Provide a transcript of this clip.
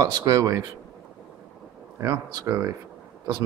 Square wave. Yeah, square wave. Doesn't